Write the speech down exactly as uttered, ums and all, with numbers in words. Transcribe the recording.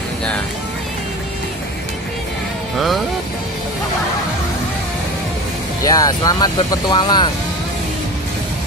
Ya. Huh? Ya, selamat berpetualang.